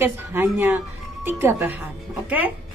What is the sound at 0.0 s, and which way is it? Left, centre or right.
Speech, centre.